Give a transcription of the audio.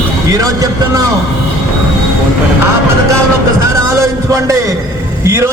ఈరోజు చెప్తున్నాం, ఆ పథకాలను ఒక్కసారి ఆలోచించుకోండి. ఈరోజు.